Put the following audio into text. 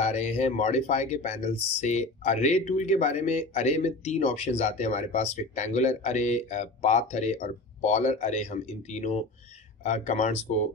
रहे हैं मॉडिफाई के पैनल से अरे टूल के बारे में। अरे में तीन ऑप्शंस आते हैं हमारे पास, रेक्टेंगुलर अरे, पाथ अरे और पॉलर अरे। हम इन तीनों कमांड्स को